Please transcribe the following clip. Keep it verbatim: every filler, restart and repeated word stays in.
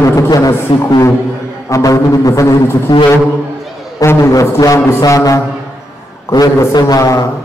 Imetokea na siku ambayo mimi nimefanya hili tukio. Ommy ni rafiki yangu sana, kwa hiyo nikasema.